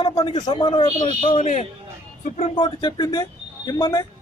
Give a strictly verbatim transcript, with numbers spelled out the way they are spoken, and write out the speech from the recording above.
పనికి సమాన వేతనం ఇస్తామని సుప్రీంకోర్టు చెప్పింది ఇమ్మని.